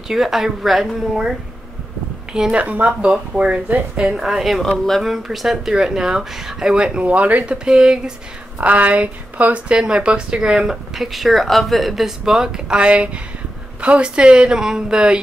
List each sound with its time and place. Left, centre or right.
0.1 s a woman's voice: centre
2.5 s speech: right
3.6 s speech: right
4.0 s a woman's voice: centre; by 7.5 s right
7.5 s speech: centre
8.5 s speech: right